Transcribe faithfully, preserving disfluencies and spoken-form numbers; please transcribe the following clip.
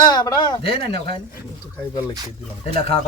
বড়া। দে না না খাই। তো খাইবার লাগছে দিলাম। তাহলে খা।